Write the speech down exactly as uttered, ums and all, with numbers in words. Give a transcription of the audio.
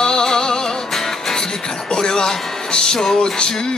次から俺は焼酎。